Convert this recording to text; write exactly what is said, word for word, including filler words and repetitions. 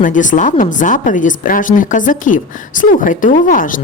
Надіслав нам заповіді справжніх козаків. Слухайте уважно.